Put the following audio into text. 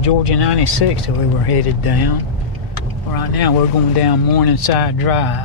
Georgia 96 that we were headed down. Right now we're going down Morningside Drive.